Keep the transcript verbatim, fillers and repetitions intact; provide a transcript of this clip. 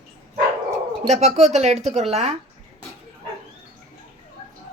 இந்த பக்குவத்தில் எடுத்துக்கிறலாம்.